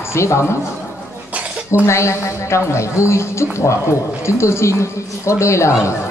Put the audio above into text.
Xế bóng. Hôm nay trong ngày vui chúc thọ cụ, chúng tôi xin có đôi lời.